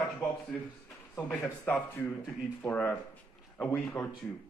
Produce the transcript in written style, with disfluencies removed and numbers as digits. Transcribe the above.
Boxes, so they have stuff to eat for a week or two.